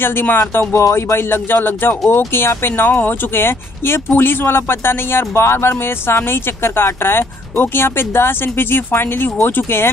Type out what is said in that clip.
जल्दी मारता हूँ भाई, भाई लग जाओ लग जाओ। ओके यहाँ पे 9 हो चुके हैं। ये पुलिस वाला पता नहीं यार बार बार मेरे सामने ही चक्कर काट रहा है। ओके यहाँ पे 10 NPC finally हो चुके हैं।